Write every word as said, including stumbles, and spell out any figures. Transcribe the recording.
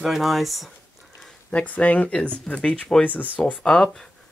Very nice. Next thing is the Beach Boys' Surf Up.